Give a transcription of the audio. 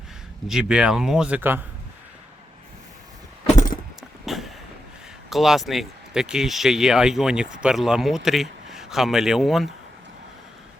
JBL музика. Класний такий ще є Ioniq в перламутрі, Хамелеон.